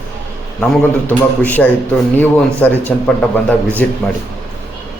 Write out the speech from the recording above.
ನಮಗಂತೂ ತುಂಬ ಖುಷಿಯಾಯಿತು. ನೀವು ಒಂದು ಸಾರಿ ಚನ್ನಪಟ್ಟಣ ಬಂದಾಗ ವಿಸಿಟ್ ಮಾಡಿ.